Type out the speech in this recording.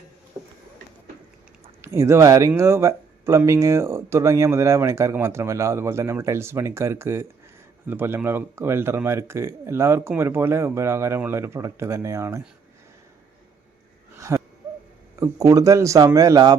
ഇത് wiring, plumbing തുടങ്ങിയ മുതലായ പണിക്കാർക്ക് മാത്രമല്ല, അതുപോലെ തന്നെ നമ്മൾ ടൈൽസ് പണിക്കാർക്ക്, അതുപോലെ നമ്മളെ വെൽഡർമാർക്ക് എല്ലാവർക്കും ഒരുപോലെ ഉപകാരമുള്ളൊരു പ്രൊഡക്റ്റ് തന്നെയാണ്. കൂടുതൽ സമയ ലാഭം.